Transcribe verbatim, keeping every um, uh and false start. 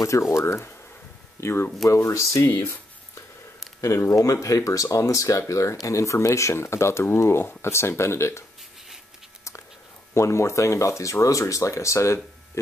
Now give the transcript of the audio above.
With your order, you will receive an enrollment papers on the scapular and information about the Rule of Saint Benedict. One more thing about these rosaries, like I said, it